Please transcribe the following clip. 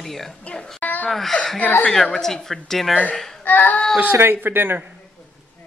Idea. I gotta figure out what to eat for dinner. What should I eat for dinner?